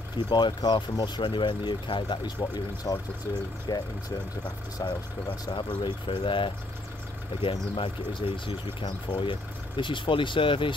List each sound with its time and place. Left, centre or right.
0.3 s speech: left
5.5 s speech: left